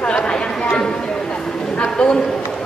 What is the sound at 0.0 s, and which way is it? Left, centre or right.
Chatter, left.